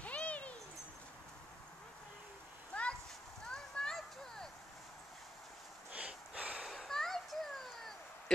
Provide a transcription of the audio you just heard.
My turn. My turn.